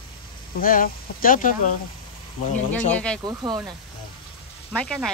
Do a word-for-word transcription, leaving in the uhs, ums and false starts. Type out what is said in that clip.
Thấy không? Nó chết hết rồi. Mà nhìn như, như cây củi khô nè. À. Mấy cái này.